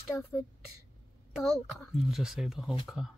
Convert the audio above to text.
Stuff it the whole car. You'll just say the whole car.